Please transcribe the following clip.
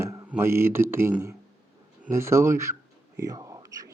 Моїй дитині, не залиш його.